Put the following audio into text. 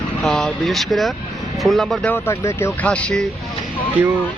আর বিশেষ করে phone number দেওয়া থাকবে, কেউ খাসি, কেউ।